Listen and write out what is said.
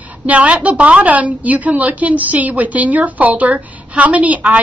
Now at the bottom, you can look and see within your folder how many